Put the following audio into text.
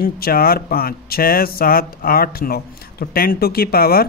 4 5 6 7 8 9, तो 10 2 की पावर।